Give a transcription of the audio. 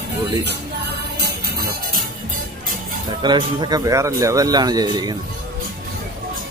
പൊളി ഡെക്കറേഷൻസ് ഒക്കെ വേറെ ലെവലിലാണ് ചെയ്തിരിക്കുന്നത്.